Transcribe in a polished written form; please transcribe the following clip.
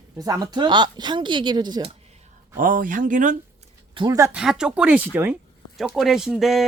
그래서 아무튼 아, 향기 얘기를 해주세요. 향기는 둘 다 초콜릿이죠. 초콜릿인데.